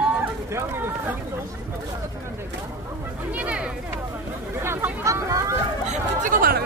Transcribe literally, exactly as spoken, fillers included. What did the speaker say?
언니들, 야, 잠깐만. 찍어달라.